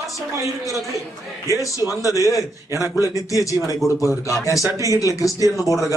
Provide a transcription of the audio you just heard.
இருக்கிறது. இயேசு வந்தது எனக்குள்ள நித்திய ஜீவனை கொடுப்பதற்காக. என் சர்டிபிகேட்ல கிறிஸ்டியன் போடுறதுக்காக.